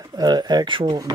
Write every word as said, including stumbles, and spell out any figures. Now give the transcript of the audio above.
Uh, actual.